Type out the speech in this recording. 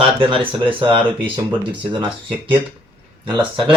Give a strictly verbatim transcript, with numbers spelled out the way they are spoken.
साथ देणारे सगळे सह आरोपी शंभर दीडशे जण असू शकतात. यांना सगळ्या.